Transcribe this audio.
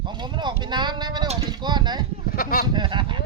ของผมมันออกเป็นน้ำนะ ไม่ได้ออกเป็นก้อนนะ